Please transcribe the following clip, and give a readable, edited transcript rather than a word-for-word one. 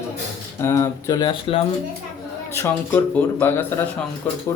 চলে আসলাম শঙ্করপুর, বাগআঁচড়া শঙ্করপুর।